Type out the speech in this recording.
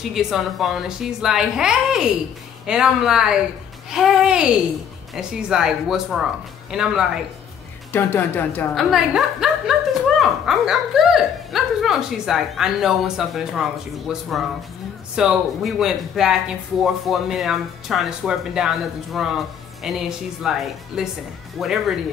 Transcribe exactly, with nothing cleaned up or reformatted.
She gets on the phone and she's like, hey. And I'm like, hey. And she's like, what's wrong? And I'm like, Dun, dun, dun, dun. I'm like, no, no, nothing's wrong. I'm, I'm good. Nothing's wrong. She's like, I know when something is wrong with you. What's wrong? Mm-hmm. So we went back and forth for a minute. I'm trying to swear up and down nothing's wrong. And then she's like, listen, whatever it is.